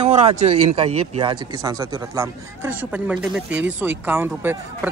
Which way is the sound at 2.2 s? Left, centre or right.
Centre.